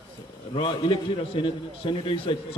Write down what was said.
र electric र sanitary सहित।